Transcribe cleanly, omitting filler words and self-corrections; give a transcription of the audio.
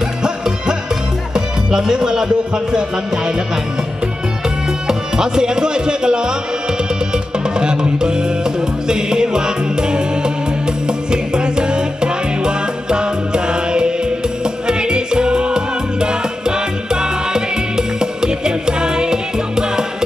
เรานึกว่าเราดูคอนเสิร์ตลำไยแล้วกัน ขอเสียงด้วยช่วยกันร้อง Happy birthday สุขสีวันเกิด สิ่งประเสริฐใครหวังตั้งใจ ให้ได้สมดังฝันไป จิตแจ่มใสทุกวัน